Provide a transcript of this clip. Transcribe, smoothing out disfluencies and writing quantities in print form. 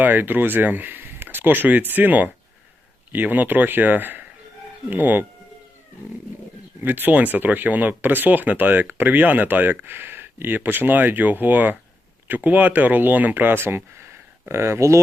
Друзі, скошують сіно, і воно трохи, ну, від сонця трохи воно присохне, так як прив'яне, так як, і починають його тюкувати рулонним пресом.